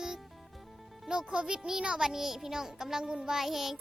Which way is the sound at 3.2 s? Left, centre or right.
Centre.